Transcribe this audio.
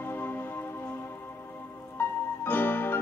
(no speech)